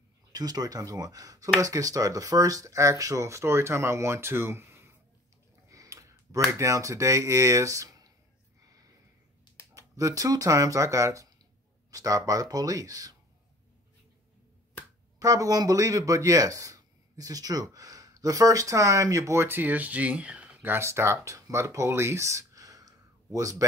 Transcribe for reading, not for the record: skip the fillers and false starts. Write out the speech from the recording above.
Two story times in one. So let's get started. The first actual story time I want to break down today is the two times I got stopped by the police. Probably won't believe it, but yes, this is true. The first time your boy TSG got stopped by the police was back.